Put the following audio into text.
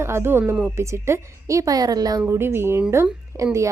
അതും ഒന്ന് മൂപ്പിച്ചിട്ട് ഈ പയറെല്ലാം കൂടി വീണ്ടും എന്ത് ചെയ്യുക,